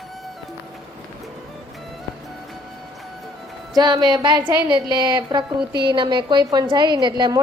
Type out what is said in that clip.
જો અમે બહાર જઈને એટલે પ્રકૃતિ ને અમે કોઈ પણ જઈને એટલે.